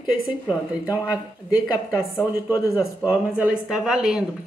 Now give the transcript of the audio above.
Fiquei sem planta. Então, a decapitação de todas as formas, ela está valendo.